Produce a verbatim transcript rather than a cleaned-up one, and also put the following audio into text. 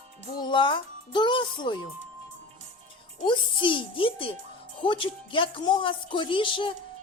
Була дорослою. Усі діти хочуть якмога скоріше.